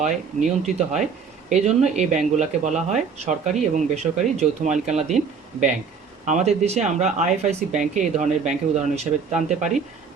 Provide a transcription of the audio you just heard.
হয়, নিয়ন্ত্রিত হয়। এই জন্য এই ব্যাংকগুলোকে বলা হয় সরকারি এবং বেসরকারি যৌথ মালিকানাধীন ব্যাংক। আমাদের দেশে আমরা আইএফআইসি ব্যাংকে এই ধরনের ব্যাংকের উদাহরণ হিসেবে টানতে পারি।